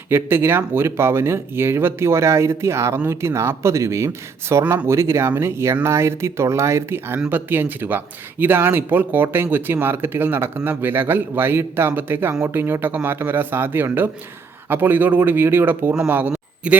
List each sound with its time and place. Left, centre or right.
0.1 s a man's voice: right